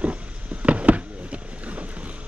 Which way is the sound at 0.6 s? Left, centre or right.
Right.